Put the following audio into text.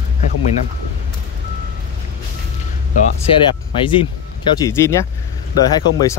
2015. Đó, xe đẹp, máy zin, keo chỉ zin nhé. Đời 2016.